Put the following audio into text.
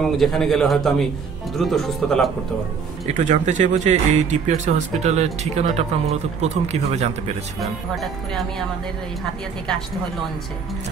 যেখানে গেলে হয়তো আমি দ্রুত সুস্থতা লাভ করতে পারবো। একটু জানতে চাইবো যে এই ডিপিআরসি হসপিটালের ঠিকানাটা আপনার মূলত প্রথম কিভাবে জানতে পেরেছিলেন? হঠাৎ করে আমি আমাদের এই হাতিয়া থেকে আসতে হয় লঞ্চে।